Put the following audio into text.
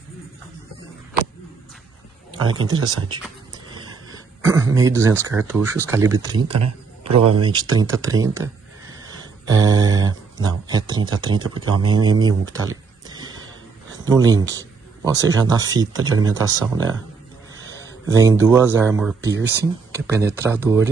Olha que interessante. 1.200 cartuchos, calibre 30, né? Provavelmente 30-30. Não, é 30-30 porque é o M1 que tá ali. No link, ou seja, na fita de alimentação, né? Vem duas Armor Piercing, que é penetradores.